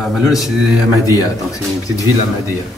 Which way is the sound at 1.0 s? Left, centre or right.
Left.